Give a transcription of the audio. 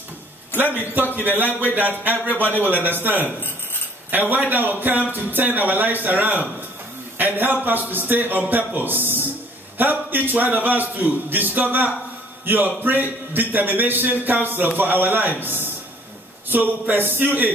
Let me talk in a language that everybody will understand. A word that will come to turn our lives around and help us to stay on purpose. Help each one of us to discover your predetermination counsel for our lives. So we pursue it.